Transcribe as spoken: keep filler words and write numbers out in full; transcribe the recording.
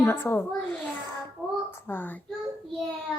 나서 아.